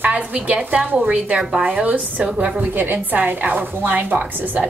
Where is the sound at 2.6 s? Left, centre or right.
Right.